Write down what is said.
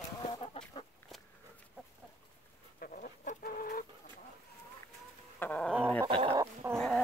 Така.